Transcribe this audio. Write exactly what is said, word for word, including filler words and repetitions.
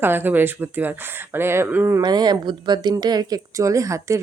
কালকে বৃহস্পতিবার, মানে মানে বুধবার দিনটাই আর কি অ্যাকচুয়ালি হাতের।